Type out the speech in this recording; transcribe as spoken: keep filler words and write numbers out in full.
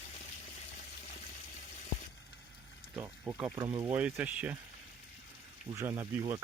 Так, поки промивається ще. Уже набігла.